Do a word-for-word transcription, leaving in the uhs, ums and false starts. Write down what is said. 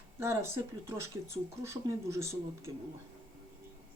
Зараз всиплю трошки цукру, щоб не дуже солодке було.